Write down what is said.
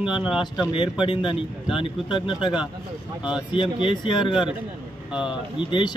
తెలంగాణ రాష్ట్రం ఏర్పడిందని దాని కృతజ్ఞతగా సీఎం కేసీఆర్ గారు ఈ దేశ.